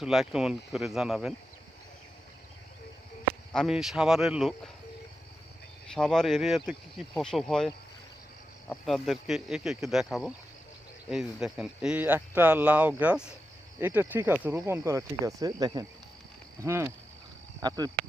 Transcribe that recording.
Like comment করে জানাবেন। আমি সাভারের লোক। সাভার এরিয়াতে কি কি ফসল হয় আপনাদেরকে একে একে দেখাবো। এই যে দেখেন, এই একটা লাউ গাছ, এটা ঠিক আছে, রোপণ করা ঠিক আছে। দেখেন, হ্যাঁ, আপনি।